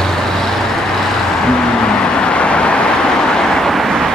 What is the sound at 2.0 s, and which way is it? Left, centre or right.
Vehicle, left.